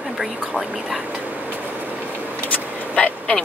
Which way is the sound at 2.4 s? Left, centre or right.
Left.